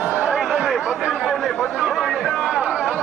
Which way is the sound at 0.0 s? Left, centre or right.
Right.